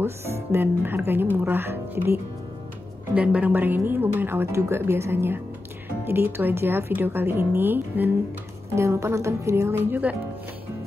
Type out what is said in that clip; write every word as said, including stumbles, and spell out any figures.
Dan harganya murah. Jadi dan barang-barang ini lumayan awet juga biasanya. Jadi itu aja video kali ini, dan jangan lupa nonton video yang lain juga.